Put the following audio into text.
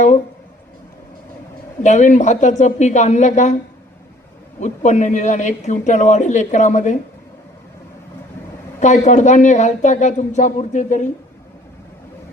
हो? नवीन भाताचं पीक आणलं का? उत्पन्न निदान 1 क्विंटल वाढेल एकरामध्ये. काय कडधान्य घालता का तुमच्यापुरते तरी?